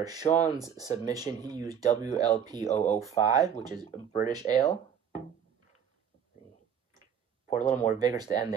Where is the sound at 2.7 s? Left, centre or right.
Left.